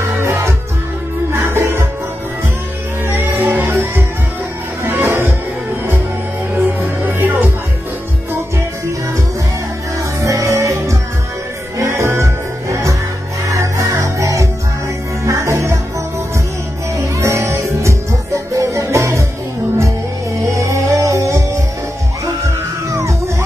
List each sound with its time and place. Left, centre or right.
0.0 s music: right
3.1 s music: right
6.5 s music: right
9.9 s music: right
16.9 s music: right
20.5 s music: right